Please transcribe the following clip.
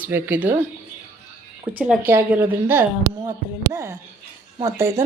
ಬೇಕಿದು ಕುಚ್ಚಲಕ್ಕಿ ಆಗಿರೋದ್ರಿಂದ 30ರಿಂದ 35.